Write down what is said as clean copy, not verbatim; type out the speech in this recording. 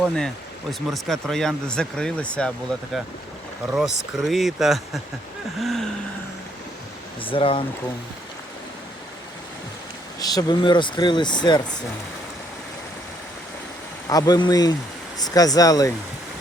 Ось морська троянда закрилася, була така розкрита зранку. Щоб ми розкрили серце, аби ми сказали.